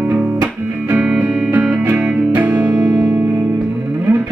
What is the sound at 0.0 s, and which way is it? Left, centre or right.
Music, centre.